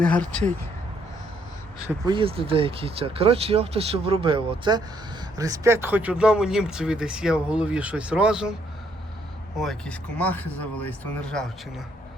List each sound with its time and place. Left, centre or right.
0.0 s speech: centre
1.9 s speech: centre
9.6 s speech: centre